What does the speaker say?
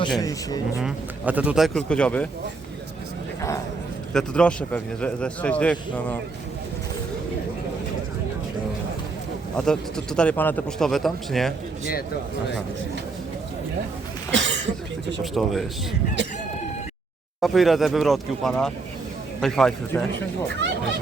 60. Mhm. A te tutaj krótkodzioby? Te to droższe pewnie, że ze 6 dych, no no. Dobra. A to dalej pana te pocztowe tam, czy nie? Nie, to Aha. Takie pocztowe jeszcze. A po ile te wywrotki u pana? High five te.